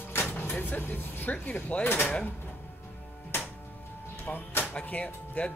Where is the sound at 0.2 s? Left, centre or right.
Left.